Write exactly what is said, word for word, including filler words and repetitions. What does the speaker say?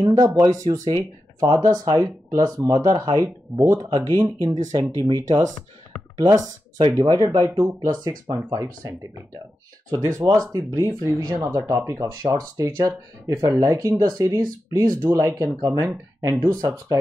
In the boys, you say father's height plus mother height, both again in the centimeters, plus, sorry, divided by two plus six point five centimeter. So this was the brief revision of the topic of short stature. If you're liking the series, please do like and comment and do subscribe.